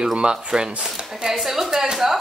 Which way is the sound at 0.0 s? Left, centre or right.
Right.